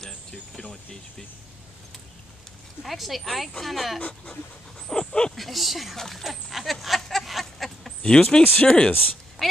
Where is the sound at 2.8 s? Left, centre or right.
Centre.